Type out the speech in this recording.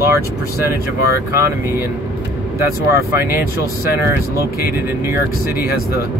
Large percentage of our economy, and that's where our financial center is located in New York City, has the